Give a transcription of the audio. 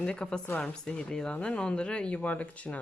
Kafası varmış zehirli yılanların. Onları yuvarlak içine.